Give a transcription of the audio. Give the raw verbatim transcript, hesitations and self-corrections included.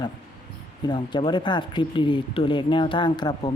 ครับ พี่น้องจะไม่ได้พลาดคลิปดีๆ ตัวเลขแนวทางครับผม